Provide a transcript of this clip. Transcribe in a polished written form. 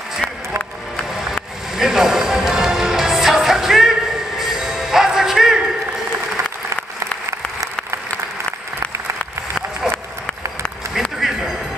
15番ディフェンダー佐々木朝日。8番ミッドフィルダー。